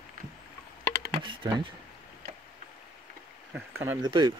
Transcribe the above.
That's strange. Can't open the boot.